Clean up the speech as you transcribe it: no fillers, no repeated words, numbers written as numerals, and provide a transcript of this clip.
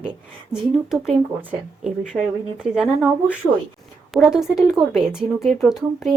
ঝিনুক তো প্রেম করছেন, এ বিষয়ে অভিনেত্রী জানান, অবশ্যই ওরা তো সেটেল করবে। ঝিনুকের প্রথম প্রেম।